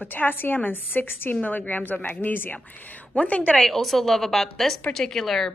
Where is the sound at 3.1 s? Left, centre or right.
Left.